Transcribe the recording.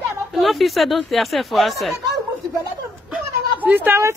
You no fit settle yourself for outside. Sister,